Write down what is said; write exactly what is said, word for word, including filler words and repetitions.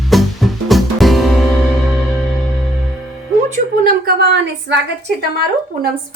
હું છું પૂનમ કવા અને સ્વાગત છે તમારું પૂનમ.